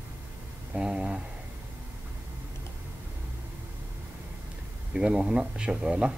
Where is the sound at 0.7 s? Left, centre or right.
Centre.